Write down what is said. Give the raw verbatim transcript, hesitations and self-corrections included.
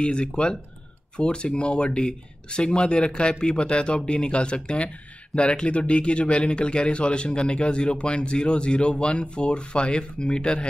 Is equal four sigma over D. तो sigma दे रखा है, पी पता है, तो आप डी निकाल सकते हैं डायरेक्टली। तो डी की जो वैल्यू निकल के आ रही है सॉल्यूशन करने के बाद zero point zero zero one four five metre है।